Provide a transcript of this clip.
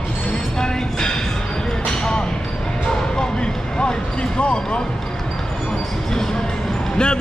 Keep going, bro. Never.